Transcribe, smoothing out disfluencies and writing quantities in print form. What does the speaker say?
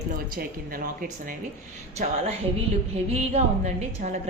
వచ్చాయి కింద లాకెట్స్ అనేవి. చాలా హెవీ లుక్, హెవీగా ఉందండి. చాలా.